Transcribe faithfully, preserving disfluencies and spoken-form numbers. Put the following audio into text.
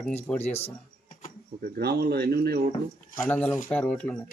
నుంచి పోటీ చేస్తున్నాం. ఓకే, గ్రామంలో ఎన్ని ఉన్నాయి ఓట్లు? పన్నెండు వందల ముప్పై ఆరు ఓట్లు ఉన్నాయి.